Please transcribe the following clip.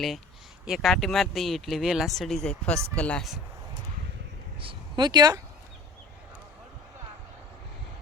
એટલે એક આટી મારી દઈએ એટલે વહેલા સડી જાય ફર્સ્ટ ક્લાસ. હું કયો?